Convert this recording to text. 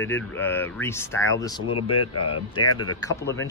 They did restyle this a little bit. They added a couple of inches.